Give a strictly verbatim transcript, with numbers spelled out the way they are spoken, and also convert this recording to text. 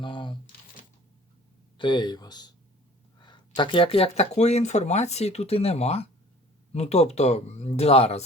Тейвас. Так як, як такої інформації тут і нема. Ну, тобто, зараз.